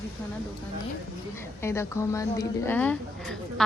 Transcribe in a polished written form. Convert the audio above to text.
মুদিখানা দোকানে। এই দেখো আমার দিদা।